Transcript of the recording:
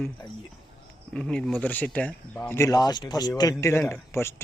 అయ్యి. ఇది ముదర చెట్ట. ఇది లాస్ట్ ఫస్ట్ చెట్టు ఇదండి. ఫస్ట్.